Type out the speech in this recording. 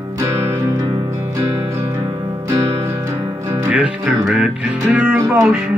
Just to register emotion.